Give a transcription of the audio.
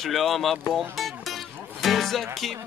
Шлема бомб, вузаки.